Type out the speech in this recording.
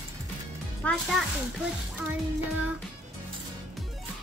Pasta and put on the.